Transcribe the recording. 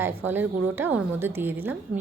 জায়ফলের গুঁড়োটা ওর মধ্যে দিয়ে দিলাম। আমি।